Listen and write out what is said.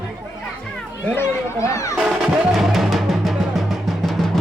Dialogue ಹೊಡಿಬೇಕಲ್ಲ?